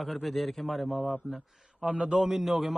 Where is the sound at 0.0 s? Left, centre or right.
Centre.